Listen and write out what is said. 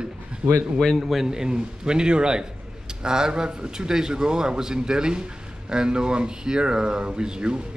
When did you arrive? I arrived 2 days ago. I was in Delhi, and now I'm here with you.